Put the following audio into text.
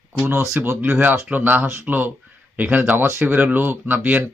কোন ওসি বদলি হয়ে আসলো না আসলো, এখানে জামাত শিবিরের লোক না বিএনপি।